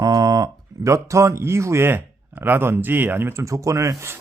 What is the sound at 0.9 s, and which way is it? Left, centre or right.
A man's voice, right.